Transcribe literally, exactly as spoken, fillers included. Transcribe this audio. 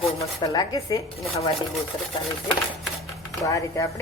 બહુ મસ્ત લાગે છે અને હવાદી બહુ સરસ આવે છે. તો આ રીતે આપણે.